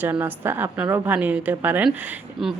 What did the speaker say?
নাস্তা, আপনারাও বানিয়ে নিতে পারেন।